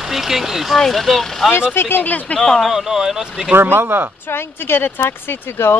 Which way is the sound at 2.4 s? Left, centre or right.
Centre.